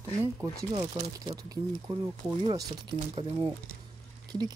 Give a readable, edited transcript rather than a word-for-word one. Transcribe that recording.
とね、こっち側から来た時にこれをこう揺らした時なんかでもキリキ